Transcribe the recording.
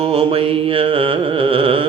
మయ్యా.